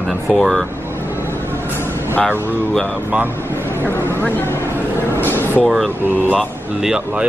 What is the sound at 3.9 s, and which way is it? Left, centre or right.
Speech, left.